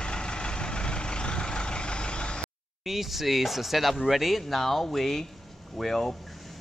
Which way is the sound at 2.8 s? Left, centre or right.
Centre.